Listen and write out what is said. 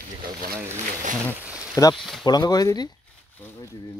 එදා පොළඟ කොහෙද හිටියේ? පොළඟ.